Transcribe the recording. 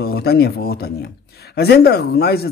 روتانيا في روتانيا. Rassendyll recognized.